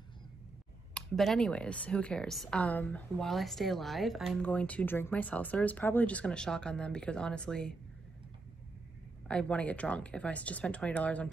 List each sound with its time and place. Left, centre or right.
0.9 s speech: centre
9.3 s speech: centre